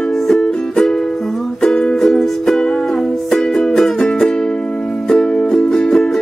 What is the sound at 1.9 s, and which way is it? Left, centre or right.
Music, centre.